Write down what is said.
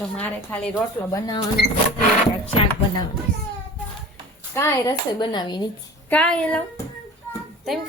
તો મારે ખાલી રોટલો બનાવવાનો છે, કાંઈક શાક બનાવવાનું છે. કાંઈ રસોઈ બનાવી નથી. કાંઈ એલા તેમ.